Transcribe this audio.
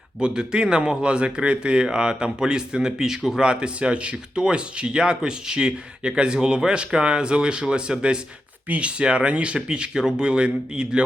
Бо дитина могла закрити, а там полізти на пічку гратися, чи хтось, чи якось, чи якась головешка залишилася десь в пічці. А раніше пічки робили і для